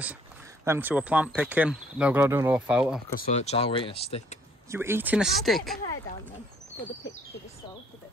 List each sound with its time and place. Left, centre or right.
0.7 s speech: centre
3.2 s speech: centre
4.6 s speech: centre